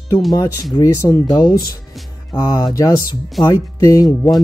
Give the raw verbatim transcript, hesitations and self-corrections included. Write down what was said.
Too much grease on those. Uh, just I think one.